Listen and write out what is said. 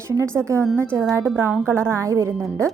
നട്ട്സൊക്കെ ഒന്ന് ചെറുതായിട്ട് ബ്രൗൺ കളറായി വരുന്നുണ്ട്.